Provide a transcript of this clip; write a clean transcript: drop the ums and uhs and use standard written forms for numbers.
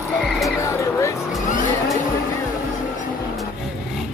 Come out here racing.